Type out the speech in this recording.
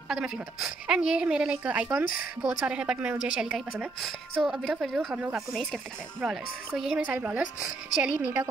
अगर मैं फ्री होता। एंड ये है मेरे लाइक आइकॉन्स, बहुत सारे हैं बट मैं मुझे शैली का ही पसंद है। सो अब विदाउट फर्दर हम लोग आपको मेरी स्किन दिखाते हैं, ब्रॉलर्स। सो ये है मेरे सारे ब्रॉलर्स, शैली, नीटा।